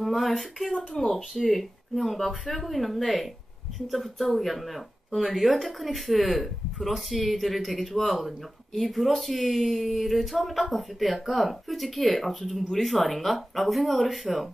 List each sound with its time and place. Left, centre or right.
0.0 s a sound: centre
0.4 s speech: centre
1.0 s speech: left
1.3 s speech: centre
1.6 s speech: centre